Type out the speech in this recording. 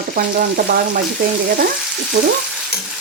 పండు అంతా బాగా మగ్గిపోయింది కదా. ఇప్పుడు.